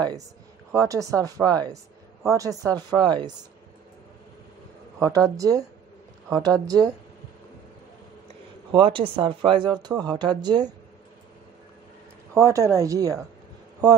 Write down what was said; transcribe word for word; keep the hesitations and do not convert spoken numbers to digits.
What a surprise! What a surprise! হঠাৎ যে, হঠাৎ যে। What a surprise অর্থ হঠাৎ যে। What an idea! What.